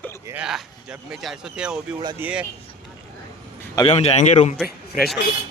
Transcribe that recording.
या, जब मैं 400 थे, वो भी उड़ा दिए. अभी हम जाएंगे रूम पे फ्रेश.